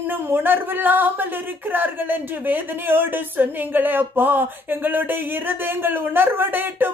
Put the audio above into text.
இன்னும் உணர்வில்லாமல் இருக்கிறார்கள் என்று வேதனையோடு சொன்னீங்களே அப்பா. எங்களுடைய இருதயங்கள் உணர்வடையட்டும்.